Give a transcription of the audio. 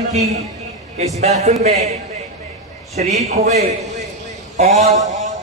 की इस महफिल में शरीक हुए और।